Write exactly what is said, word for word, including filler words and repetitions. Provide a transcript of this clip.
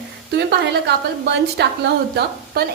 तुम्ही पाहिलं का, आपण बंच टाकला होता, पण.